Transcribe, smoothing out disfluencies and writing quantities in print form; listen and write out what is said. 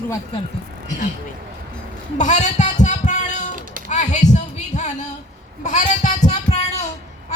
सुरुवात करते. भारताचा प्राण आहे संविधान, भारताचा प्राण.